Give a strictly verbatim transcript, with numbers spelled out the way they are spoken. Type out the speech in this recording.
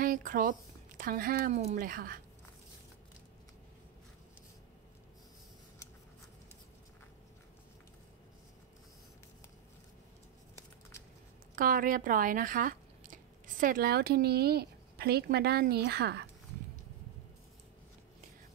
ให้ครบทั้งห้ามุมเลยค่ะ ก็เรียบร้อยนะคะ เสร็จแล้วทีนี้พลิกมาด้านนี้ค่ะ